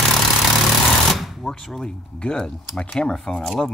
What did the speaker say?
Works really good. My camera phone, I love